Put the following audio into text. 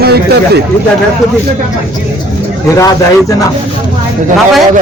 विकतात ते. हे राधाईचं नाव. नाव काय?